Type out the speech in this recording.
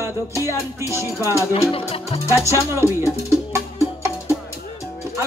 Chi ha anticipato, cacciamolo via.